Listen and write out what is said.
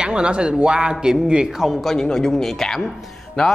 Chắn là nó sẽ qua kiểm duyệt, không có những nội dung nhạy cảm. Đó.